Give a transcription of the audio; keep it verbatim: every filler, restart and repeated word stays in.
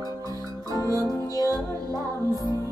Thương nhớ làm gì.